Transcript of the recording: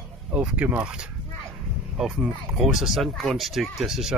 Aufgemacht. Auf einem großen Sandgrundstück. Das ist